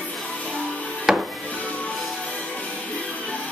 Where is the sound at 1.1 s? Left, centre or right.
Centre.